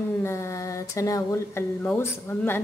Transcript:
تناول الموز. وبما.